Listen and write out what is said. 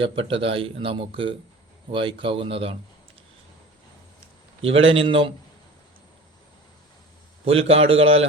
ചെയ്യപ്പെട്ടതായി നമുക്ക് വായിക്കാവുന്നതാണ്. ഇവിടെ നിന്നും പുൽക്കാടുകളാൽ.